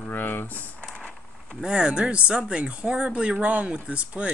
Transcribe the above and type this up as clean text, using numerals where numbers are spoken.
Gross. Man, there's something horribly wrong with this place.